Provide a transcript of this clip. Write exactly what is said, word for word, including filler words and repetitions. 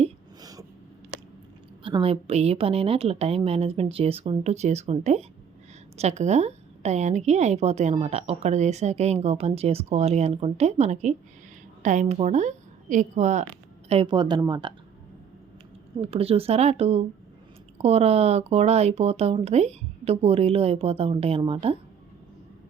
మనం ఏ పనైనా ఇట్లా టైం మేనేజ్మెంట్ చేసుకుంటూ చేసుకుంటే చక్కగా టయానికి అయిపోతాయి అన్నమాట. ఒక్కటి చేశాకే ఇంకో పని చేసుకోవాలి అనుకుంటే మనకి టైం కూడా ఎక్కువ అయిపోద్ది అనమాట. ఇప్పుడు చూసారా, అటు కూర కూడా అయిపోతూ ఉంటుంది, ఇటు పూరీలు అయిపోతూ ఉంటాయి అన్నమాట.